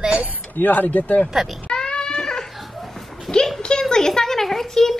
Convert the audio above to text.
This. You know how to get there? Puppy. Get Kinsley, it's not going to hurt you.